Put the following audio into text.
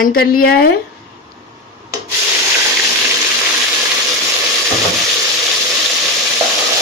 कर लिया है।